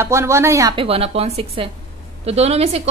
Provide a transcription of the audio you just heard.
1 है, यहाँ पे 1/6 है, तो दोनों में से।